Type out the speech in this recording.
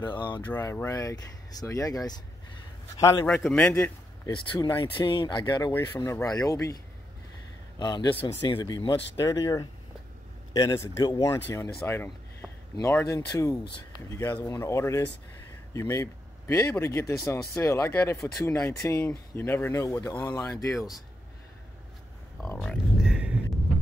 The dry rag. So yeah, guys, highly recommend it. It's $219. I got away from the Ryobi. This one seems to be much sturdier, and it's a good warranty on this item. Nardin Tools. If you guys want to order this, you may be able to get this on sale. I got it for $219. You never know what the online deals. All right.